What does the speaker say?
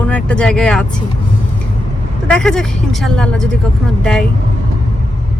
কোনো একটা জায়গায় আছি। তো দেখা যাক ইনশাল্লাহ, আল্লাহ যদি কখনো দেয়।